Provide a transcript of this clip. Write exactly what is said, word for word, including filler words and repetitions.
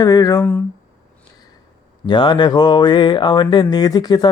വീഴും. ഞാൻ യഹോവയെ അവന്റെ നീതിക്ക്.